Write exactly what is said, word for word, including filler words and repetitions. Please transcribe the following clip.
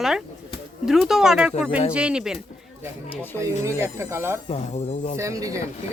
দ্রুত অর্ডার করবেন যেই নেবেন। দেখেন কত ইউনিক একটা colour, same design, ঠিক।